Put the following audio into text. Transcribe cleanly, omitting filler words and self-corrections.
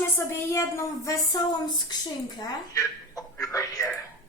Sobie jedną wesołą skrzynkę.